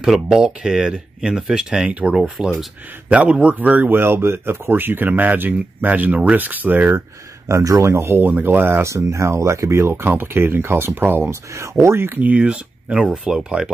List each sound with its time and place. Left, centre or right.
0.0 s speech: centre; by 7.0 s right
7.4 s speech: right
12.2 s speech: centre